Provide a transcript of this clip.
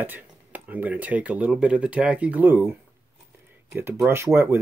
I'm going to take a little bit of the tacky glue, get the brush wet with